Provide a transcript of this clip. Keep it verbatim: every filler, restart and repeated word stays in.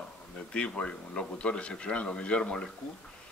De tipo y un locutor excepcional, don Guillermo Lescú.